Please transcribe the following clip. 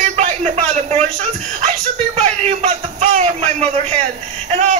Writing about abortions. I should be writing about the farm my mother had and all.